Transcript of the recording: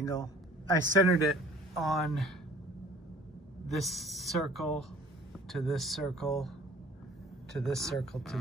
I centered it on this circle to this circle to this circle to